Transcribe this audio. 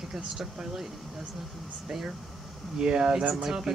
It got struck by lightning, doesn't it? It's bare. Yeah, that might be.